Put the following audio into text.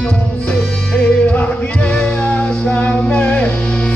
Et radié à jamais.